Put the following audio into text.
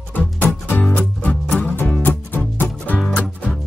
(no speech)